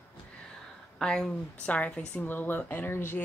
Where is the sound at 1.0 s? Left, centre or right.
Centre.